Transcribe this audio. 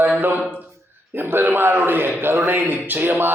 வேண்டும். எம்பெருமானுடைய கருணை நிச்சயமாக.